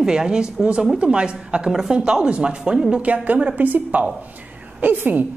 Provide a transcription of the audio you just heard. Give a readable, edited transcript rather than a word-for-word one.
Ver, a gente usa muito mais a câmera frontal do smartphone do que a câmera principal. Enfim,